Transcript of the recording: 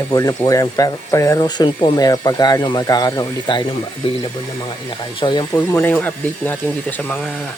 Na po yan. Pero soon po, may pag ano, magkakaroon ulit tayo ng available na mga inakay. So yan po muna yung update natin dito sa mga